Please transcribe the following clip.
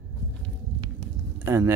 And